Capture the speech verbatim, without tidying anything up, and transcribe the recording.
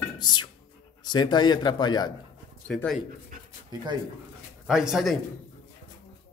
Senta aí, atrapalhado. Senta aí. Fica aí. Aí, sai daí.